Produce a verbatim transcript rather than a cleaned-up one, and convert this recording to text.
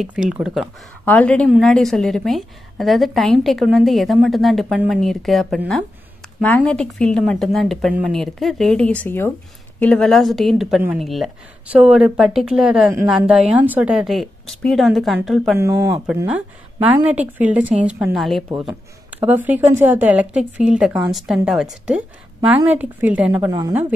Field கொடுக்குறோம். Already முன்னாடி சொல்லியிருப்பேன், அதாவது டைம் டேக்கன் வந்து எதை மட்டும் தான் டிபெண்ட் பண்ணியிருக்கு அப்படின்னா மேக்னெட்டிக் ஃபீல்டு மட்டும்தான் டிபெண்ட் பண்ணியிருக்கு, ரேடியஸையோ இல்லை வெலாசிட்டியும் டிபெண்ட் பண்ணில்லை. ஸோ ஒரு பர்டிகுலர் அந்த அயான்ஸோட ரே ஸ்பீடை வந்து கண்ட்ரோல் பண்ணணும் அப்படின்னா மேக்னெட்டிக் ஃபீல்டை சேஞ்ச் பண்ணாலே போதும். அப்போ frequency of the electric ஃபீல்டை கான்ஸ்டண்ட்டாக வச்சுட்டு மேக்னெட்டிக் ஃபீல்டை என்ன பண்ணுவாங்கன்னா